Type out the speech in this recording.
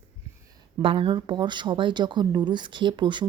বানানোর পর সবাই যখন নুডলস খেয়ে প্রশংসা।